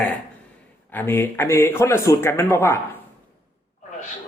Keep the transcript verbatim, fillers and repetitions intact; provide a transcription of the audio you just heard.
อันนี้อันนี้คนละสูตรกันแมันบ่พ่อ คนละสูตร